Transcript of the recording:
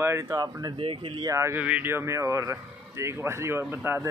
बारी तो आपने देख ही लिया आगे वीडियो में, और एक बारी और बता दे।